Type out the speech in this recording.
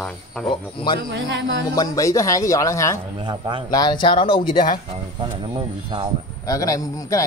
Ủa, mình bị tới hai cái giò lần hả? Bị hai cái. Là sau đó nó u gì đó hả? Cái này nó mới bị sao này. À, cái này.